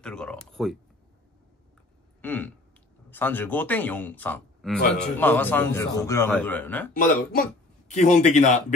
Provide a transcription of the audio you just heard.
ってるから。ほい。うん。35.43。うん。まあまあ35グラムぐらいよね。まあだから、まあ、基本的な。